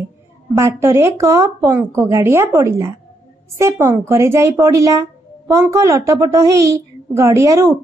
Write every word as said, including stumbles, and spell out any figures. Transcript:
ବାଟରେ ଏକ ପଙ୍କ ଗାଡ଼ିଆ ପଡ଼ିଲା। ସେ ପଙ୍କରେ ଯାଇ ପଡ଼ିଲା। ପଙ୍କ ଲଟପଟ ହେଇ ଗଡ଼ିଆରୁ।